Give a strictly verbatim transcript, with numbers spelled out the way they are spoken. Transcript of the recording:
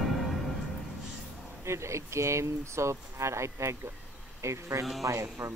I wanted a game so bad I begged a friend to buy it for me.